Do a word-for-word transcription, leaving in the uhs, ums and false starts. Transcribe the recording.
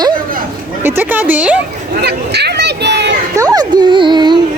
এটা কাদের? তোমাদের।